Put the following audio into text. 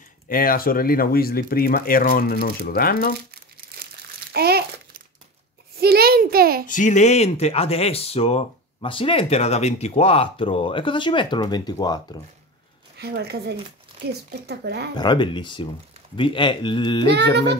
E la sorellina Weasley prima e Ron non ce lo danno. È Silente! Silente, adesso? Ma Silente era da 24. E cosa ci mettono il 24? È qualcosa di più spettacolare. Però è bellissimo. È leggermente.